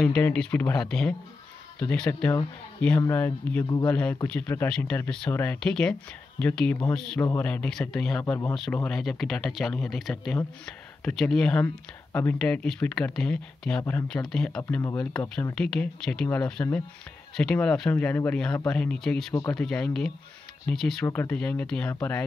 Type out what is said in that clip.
Internet speed बढ़ाते हैं। तो देख सकते हो ये हमारा ये गूगल है, कुछ इस प्रकार से इंटरफेस हो रहा है, ठीक है, जो कि बहुत स्लो हो रहा है। देख सकते हो यहाँ पर बहुत स्लो हो रहा है, जबकि डाटा चालू है, देख सकते हो। तो चलिए हम अब इंटरनेट स्पीड करते हैं। तो यहाँ पर हम चलते हैं अपने मोबाइल के ऑप्शन में, ठीक है, सेटिंग वाले ऑप्शन में। सेटिंग वाले ऑप्शन में जाने के बाद यहाँ पर है, नीचे स्क्रॉल करते जाएंगे, नीचे स्क्रॉल करते जाएंगे तो यहाँ पर आएगा।